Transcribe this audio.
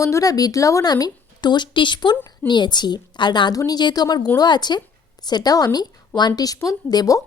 বন্ধুরা, বিট লবণ আমি 2 টিস্পুন নিয়েছি, আর রাঁধুনি যেহেতু আমার গুঁড়ো আছে সেটাও আমি 1 টিস্পুন দেব।